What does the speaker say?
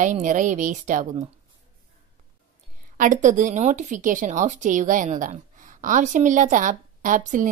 Time നിറയെ waste ആകുന്നു. അടുത്തത് നോട്ടിഫിക്കേഷൻ ഓഫ് ചെയ്യുക എന്നതാണ്. ആവശ്യമില്ലാത്ത ആപ്സിൽ.